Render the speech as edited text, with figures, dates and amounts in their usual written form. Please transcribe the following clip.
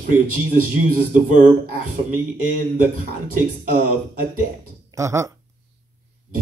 Prayer, Jesus uses the verb aphiemi in the context of a debt. Uh-huh.